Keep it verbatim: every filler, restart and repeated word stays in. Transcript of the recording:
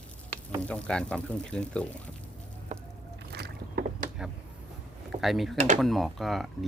มันต้องการความชุ่มชื้นสูงครับ ครับ ใครมีเครื่องพ่นหมอกก็ดี